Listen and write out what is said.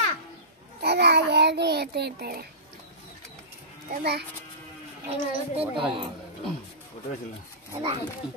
தாத்தா, எனக்கு எடுத்து தரேன். தாத்தா, எனக்கு எடுத்து தரேன். தாத்தா.